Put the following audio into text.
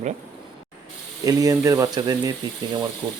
আমরা। এলিয়েনদের বাচ্চাদের নিয়ে পিকনিক আমার।